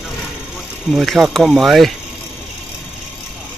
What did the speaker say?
Buaithlak khawp mai.